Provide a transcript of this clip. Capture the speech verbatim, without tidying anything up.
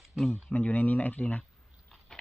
นี่มันอยู่ในนี้นะ FC นะ